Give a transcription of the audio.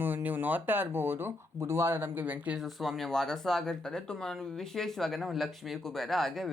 ನೀವು ನೋಡ್ತಾ ಇರಬಹುದು, ಬುಧವಾರ ನಮಗೆ ವೆಂಕಟೇಶ್ವರ ಸ್ವಾಮಿಯ ವಾರ ಸಹ ಆಗಿರ್ತದೆ. ತುಂಬ ವಿಶೇಷವಾಗಿ ನಾವು ಲಕ್ಷ್ಮೀ ಕುಬೇರ ಹಾಗೆ.